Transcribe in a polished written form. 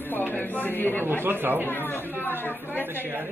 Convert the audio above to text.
Tot sau?